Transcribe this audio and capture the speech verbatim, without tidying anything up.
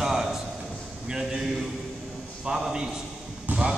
Sides. We're gonna do five of each. Five.